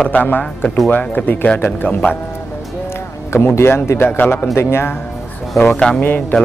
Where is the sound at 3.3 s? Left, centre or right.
Left.